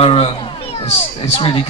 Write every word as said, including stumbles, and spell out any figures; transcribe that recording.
And it's, it's really.